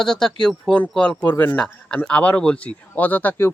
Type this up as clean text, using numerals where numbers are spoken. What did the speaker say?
অযথা কেউ phone call করবেন না। আমি আবারও বলছি, অযথা কেউ।